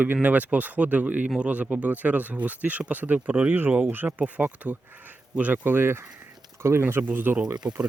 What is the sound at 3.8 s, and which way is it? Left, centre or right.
Speech, right.